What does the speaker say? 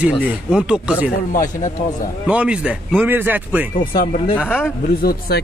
Yillik, 19 yil. Qo'l mashina toza. Nomingizda, nomeringizni aytib qo'ying. 91lik 138.